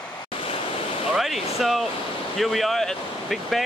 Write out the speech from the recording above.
Alrighty, so here we are at Big Bang.